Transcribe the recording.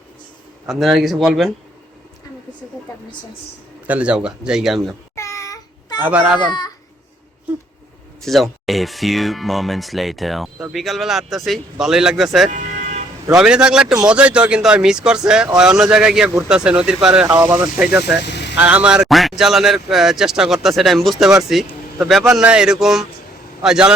আপনারা আর কিছু বলবেন? আমি কিছু করতাম না, শেষ। তাহলে যাও গা, যাই গা আমিও। আবার আবার যাও। A few moments later. তো বিকালবেলা আটতাছি, ভালোই লাগতেছে। রবিনে থাকলে একটু মজাই তো, কিন্তু মিস করছে, ওই অন্য জায়গায় গিয়ে ঘুরতেছে, নদীর পাড়ে হাওয়া বাতাস খাইতেছে, আর আমার জ্বালানোর চেষ্টা করতেছে, এটা আমি বুঝতে পারছি। তো ব্যাপার না, এরকম জ্বালানো।